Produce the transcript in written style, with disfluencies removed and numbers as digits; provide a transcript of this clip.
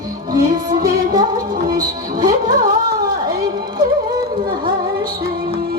Gizli dertmiş, feda ettim her şeyi.